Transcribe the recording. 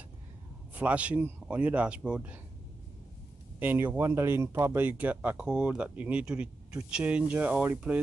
flashing on your dashboard and you're wondering, probably you get a code that you need to change or replace.